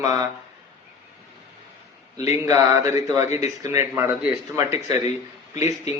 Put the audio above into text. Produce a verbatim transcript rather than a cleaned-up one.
ಲಿಂಗ ಆಧಾರಿತವಾಗಿ ಡಿಸ್ಕ್ರಿಮಿನೇಟ್ ಮಾಡೋದು ಎಷ್ಟು ಮಟ್ಟಿಗೆ ಸರಿ? Please think.